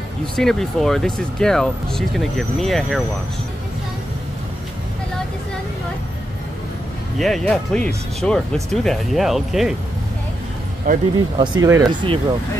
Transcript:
You've seen her before. This is Gail. She's going to give me a hair wash. Hello, Jason. Yeah, yeah, please. Sure. Let's do that. Yeah, okay. Okay. All right, BB, I'll see you later. Good to see you, bro.